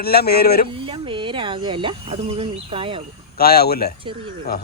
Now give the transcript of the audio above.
എല്ലാം വേര് വരും. എല്ലാം വേരാകുകയല്ല, അത് മുഴുവൻ കായാകും. കായാവും അല്ലേ? ചെറിയ വേര്.